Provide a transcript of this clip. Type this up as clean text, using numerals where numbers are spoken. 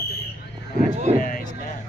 5 हो गया है इसका।